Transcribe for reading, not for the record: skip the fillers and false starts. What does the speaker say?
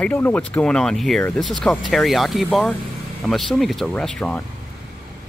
I don't know what's going on here. This is called Teriyaki Bar. I'm assuming it's a restaurant.